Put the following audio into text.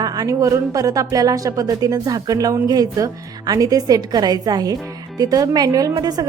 आणि वरून परत आपल्याला अशा पद्धतीनं झाकण लावून घ्यायचं आणि ते सेट करायचं आहे. तिथं मॅन्युअलमध्ये सगळं.